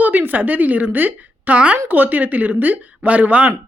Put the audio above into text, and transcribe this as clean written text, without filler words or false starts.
யாக்கோபின் சந்ததியிலிருந்து தான் கோத்திரத்திலிருந்து வருவான்.